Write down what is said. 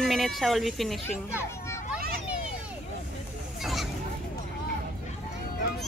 Minutes I will be finishing.